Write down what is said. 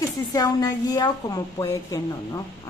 Que sí sea una guía o como puede que no, ¿no?